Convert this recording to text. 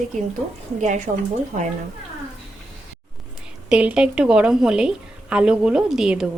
কিন্তু গ্যাস অম্বল হয় না। তেলটা একটু গরম হলেই আলুগুলো দিয়ে দেবো।